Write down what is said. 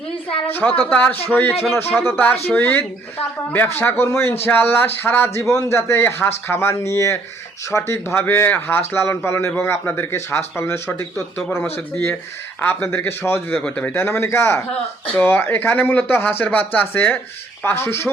সততার সহিত, শোনো, সততার সহিত ব্যবসা করবো ইনশাআল্লাহ সারা জীবন, যাতে এই হাঁস খামার নিয়ে সঠিকভাবে হাঁস লালন পালন এবং আপনাদেরকে হাঁস পালনের সঠিক তথ্য পরামর্শ দিয়ে আপনাদেরকে সহযোগিতা করতে পারি, তাই না মনিকা? তো এখানে মূলত হাঁসের বাচ্চা আছে 500।